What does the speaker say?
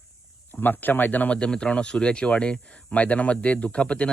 मागच्या मैदानामध्ये मित्रांनो सूर्याची वाडी मैदानामध्ये दुखापतीनं.